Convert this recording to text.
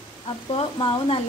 അപ്പോൾ മാവ് നല്ല